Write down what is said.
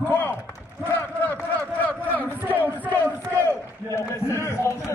Come on. Clap, clap, clap, clap, clap. Let's go, let's go, let's go.